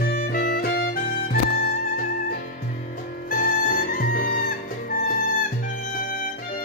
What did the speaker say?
(no speech)